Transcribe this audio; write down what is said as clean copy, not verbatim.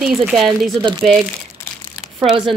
These again, these are the big frozen.